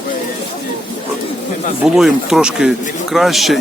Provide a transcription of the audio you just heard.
Було їм трошки краще.